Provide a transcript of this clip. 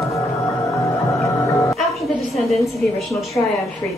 After the descendants of the original triad freed